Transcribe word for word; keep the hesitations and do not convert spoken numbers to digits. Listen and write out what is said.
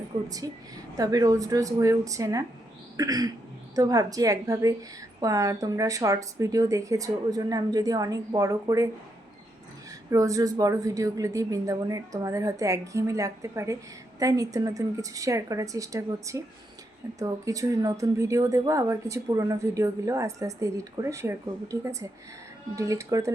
করছি, তবে রোজ রোজ হয়ে উঠছে না। তো ভাবছি একভাবে তোমরা শর্টস ভিডিও দেখেছো, ওই জন্য আমি যদি অনেক বড় করে রোজ রোজ বড় ভিডিওগুলো দিই বৃন্দাবনের, তোমাদের হয়তো একঘেয়েমি লাগতে পারে, তাই নিত্য নতুন কিছু শেয়ার করার চেষ্টা করছি। তো কিছু নতুন ভিডিও দেবো, আবার কিছু পুরোনো ভিডিওগুলো আস্তে আস্তে এডিট করে শেয়ার করবো, ঠিক আছে? ডিলিট করে তো।